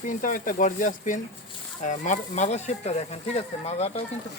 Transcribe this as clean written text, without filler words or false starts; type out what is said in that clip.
পিনটাও একটা gorgeous pin. মাজার শেপটা দেখেন, ঠিক আছে? মাজাটাও কিন্তু।